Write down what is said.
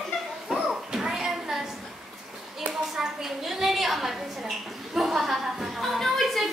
I am the Evil Queen, new lady on my prisoner. Oh no, it's